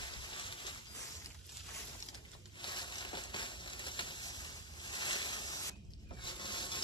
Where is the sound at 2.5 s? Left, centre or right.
Centre.